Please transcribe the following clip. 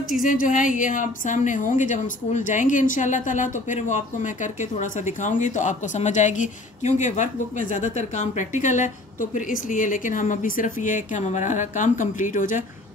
चीज़ें जो हैं ये आप सामने होंगे जब हम स्कूल जाएंगे इंशाअल्लाह ताला, तो फिर वो आपको मैं करके थोड़ा सा दिखाऊंगी तो आपको समझ आएगी, क्योंकि वर्कबुक में ज़्यादातर काम प्रैक्टिकल है तो फिर इसलिए। लेकिन हम अभी सिर्फ ये है कि हमारा काम कंप्लीट हो जाए।